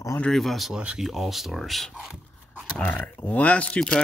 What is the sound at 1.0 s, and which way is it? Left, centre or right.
Speech, centre.